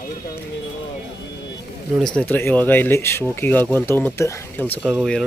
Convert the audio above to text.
ನೋಡಿ ಸ್ನೇಹಿತರೆ, ಇವಾಗ ಇಲ್ಲಿ ಶೋಕಿಗಾಗುವಂಥವು ಮತ್ತು ಕೆಲಸಕ್ಕಾಗುವ ಎರಡು.